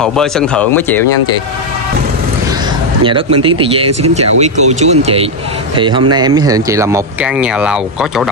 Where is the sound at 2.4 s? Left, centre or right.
Centre.